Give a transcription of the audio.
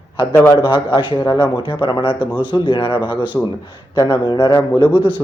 हद्दवाढ भाग हा शहराला मोठ्या प्रमाणात महसूल देणारा भाग असून त्यांना मिळणाऱ्या मूलभूत.